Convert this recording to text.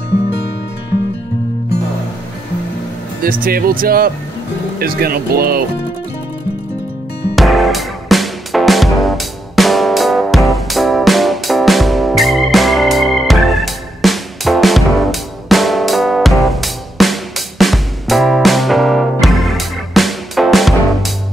This tabletop is gonna blow.